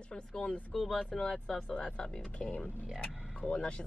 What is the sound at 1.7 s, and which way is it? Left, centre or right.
Speech, left.